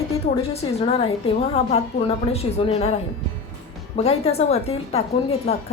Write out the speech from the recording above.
ती थोडीशी शिजणार आहे तेव्हा हा भात पूर्णपणे शिजून येणार आहे. बघा, इथे असं वरती टाकून घेतला अख्खा.